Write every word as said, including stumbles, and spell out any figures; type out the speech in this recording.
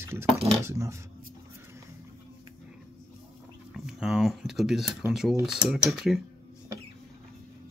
Get close enough. No, it could be the control circuitry.